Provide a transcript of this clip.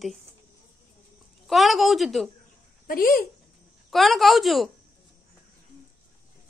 କଣ କହୁଛୁ ତୁ? କଣ କହୁଛୁ?